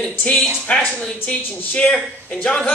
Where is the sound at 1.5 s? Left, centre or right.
Left.